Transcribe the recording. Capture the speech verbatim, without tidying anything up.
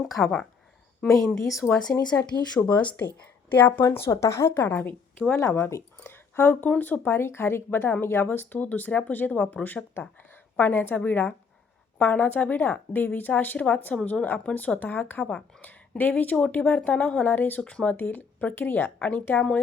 खावा. मेहंदी सुवासिनीसाठी शुभ असते, ते आपण स्वतः काढावी किंवा लावावी. हळकुंड, सुपारी, खारीक, बदाम या वस्तू दुसऱ्या पूजेत वापरू शकता. पाण्याचा विडा, पानाचा विडा देवीचा आशीर्वाद समजून आपण स्वतः खावा. देवीची ओटी भरताना होणारे सूक्ष्मातील प्रक्रिया आणि त्यामुळे.